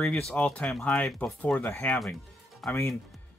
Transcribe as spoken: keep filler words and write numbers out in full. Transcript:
Previous all-time high before the halving. I mean,